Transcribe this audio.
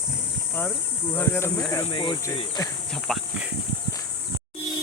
और गुहागर में पहुंचे। छपाक।